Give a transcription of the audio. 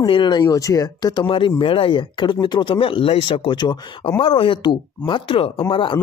નિર્ણયો છે તે તમારી મેળાએ ખેડૂત મિત્રો તમે લઈ શકો છો. અમારો હેતુ માત્ર અમારા